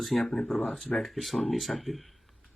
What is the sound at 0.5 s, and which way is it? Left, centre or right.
Speech, left.